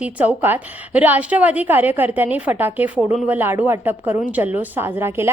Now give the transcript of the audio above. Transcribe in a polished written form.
चौकात राष्ट्रवादी कार्यकर्त्यांनी फटाके फोडून व लाडू वाटप करून जल्लोष साजरा केला.